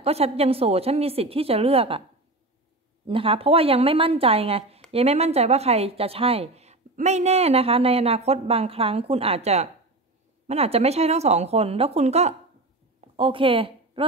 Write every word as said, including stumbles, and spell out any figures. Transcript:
ก็ฉันยังโสดฉันมีสิทธิ์ที่จะเลือกอะนะคะ เพราะว่ายังไม่มั่นใจไง ยังไม่มั่นใจว่าใครจะใช่ ไม่แน่นะคะ ในอนาคตบางครั้งคุณอาจจะ มันอาจจะไม่ใช่ทั้งสองคน แล้วคุณก็ โอเค